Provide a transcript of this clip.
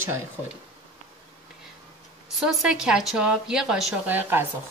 چای‌خوری. سس کچاپ 1 قاشق غذاخوری.